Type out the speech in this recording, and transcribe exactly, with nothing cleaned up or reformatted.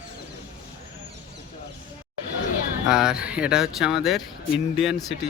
আর এটা হচ্ছে আমাদের ইন্ডিয়ান সিটি।